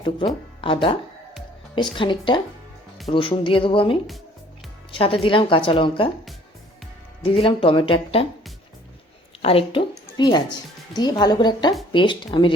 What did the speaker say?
টুকরো আদা, বেশ খানিকটা রসুন দিয়ে দেবো আমি। সাথে দিলাম কাঁচা লঙ্কা, দিয়ে দিলাম টমেটো একটা, আর একটু পেঁয়াজ দিয়ে ভালো করে একটা পেস্ট আমি।